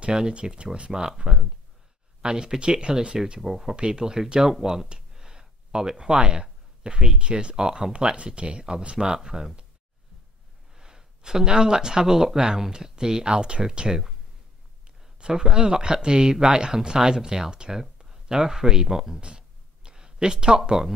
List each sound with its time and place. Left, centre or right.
0.3 s speech: right
3.3 s speech: centre
3.7 s speech: right
4.8 s a sound: centre
7.2 s speech: right
10.7 s speech: centre
15.1 s speech: right
19.2 s a sound: right